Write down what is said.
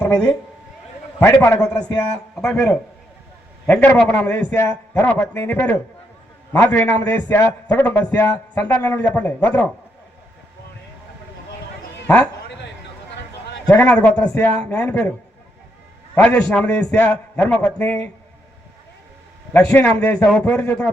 ఇది పైడిపాడ గోత్రస్య అబ్బాయి పేరు వెంకటబాబు నామధేయస్య ధర్మపత్ని నీ పేరు మాధవి నామధేయస్య సకుటుంబస్య సంతానం చెప్పండి గోత్రం. జగన్నాథ గోత్రస్య మీ ఆయన పేరు రాజేష్ నామధేయస్య ధర్మపత్ని లక్ష్మీ నామధేయస్య. ఓ పేరు చెప్తున్నా.